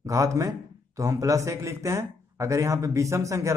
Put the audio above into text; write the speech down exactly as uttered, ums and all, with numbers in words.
घात में तो हम प्लस एक लिखते हैं। अगर यहाँ पे विषम संख्या।